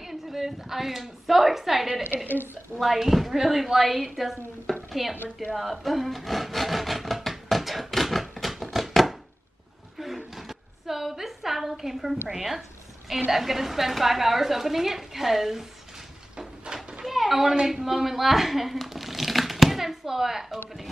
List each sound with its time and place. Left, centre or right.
0.0 s a woman's voice: centre
4.7 s dishes: centre
5.1 s a woman's voice: right
5.5 s wood: centre
9.9 s a sound: centre
12.3 s a woman's voice: centre
16.3 s a sound: centre
17.0 s a sound: centre
17.6 s speech: centre